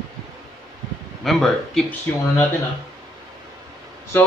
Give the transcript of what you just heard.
Remember, kips yung ano natin ha. So,